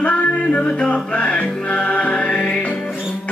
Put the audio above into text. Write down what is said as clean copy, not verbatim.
Line of a dark black night.